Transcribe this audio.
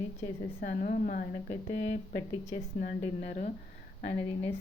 చేసేసాను. మా ఆయనకైతే పెట్టిచ్చేస్తున్నాను డిన్నర్. ఆయన తినేసి.